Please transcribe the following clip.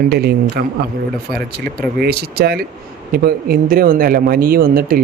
ലിംഗം അവളുടെ ഫർജിൽ പ്രവേശിച്ചാൽ, ഇപ്പോൾ ഇന്ദ്രിയം വന്നല്ല, മനി വന്നിട്ടില്ല.